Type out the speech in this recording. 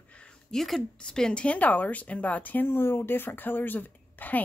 You could spend $10 and buy 10 little different colors of paint.